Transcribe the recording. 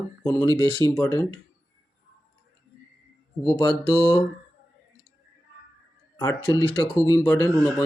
কোনগুলি বেশি ইম্পর্ট্যান্ট। উপপাদ্য 48টা খুব ইম্পর্ট্যান্ট, 49।